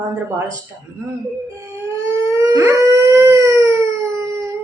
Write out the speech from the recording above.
ಅಂದ್ರೆ ಭಾಳ ಇಷ್ಟ.